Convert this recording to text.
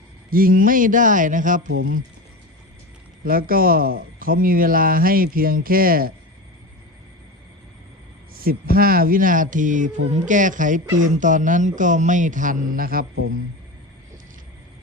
ยิงไม่ได้นะครับผม แล้วก็เขามีเวลาให้เพียงแค่ 15 วินาที ผมแก้ไขปืนตอนนั้นก็ไม่ทันนะครับผม